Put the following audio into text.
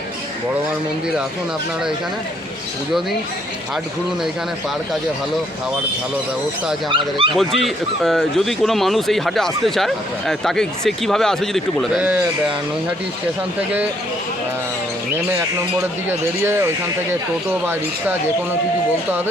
বড়মার মন্দির আসুন আপনারা, এখানে পুজো দিন, হাট ঘুরুন, এখানে পার্ক আছে ভালো, খাওয়ার ভালো ব্যবস্থা আছে আমাদের এখানে। বলছি যদি কোনো মানুষ এই হাটে আসতে চায়, তাকে সে কিভাবে আসবে যদি একটু বলে দেন। নৈহাটি স্টেশন থেকে নেমে 1 নম্বরের দিকে বেরিয়ে ওইখান থেকে টোটো বা রিক্সা যে কোনো কিছু বলতে হবে।